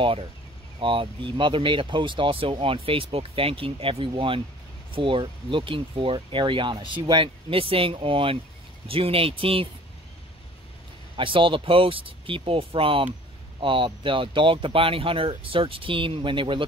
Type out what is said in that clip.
Daughter. The mother made a post also on Facebook thanking everyone for looking for Ariyanna. She went missing on June 18th. I saw the post. People from the Dog the Bounty Hunter search team, when they were